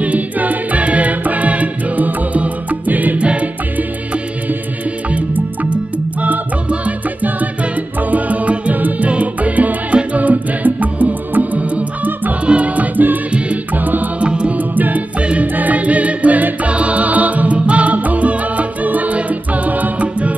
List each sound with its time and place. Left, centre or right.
0.0 s music: right
3.2 s music: right
5.1 s music: right
8.1 s music: right
14.2 s music: right
14.6 s music: right